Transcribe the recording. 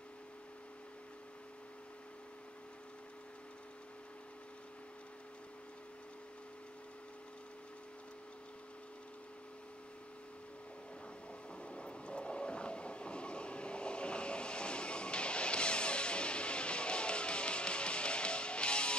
(no speech)